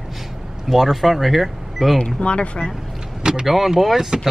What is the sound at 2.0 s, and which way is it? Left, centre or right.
Speech, left.